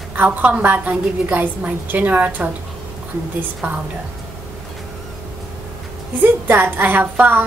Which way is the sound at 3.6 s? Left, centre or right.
Right.